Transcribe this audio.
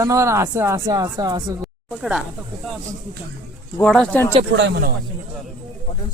असं असं असं असं. पकडा. घोडा स्टँडच्या पुढे आहे म्हणावं.